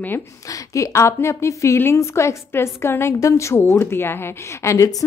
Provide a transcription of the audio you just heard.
में कि आपने अपनी फीलिंग्स को एक्सप्रेस करना एकदम छोड़ दिया है। And it's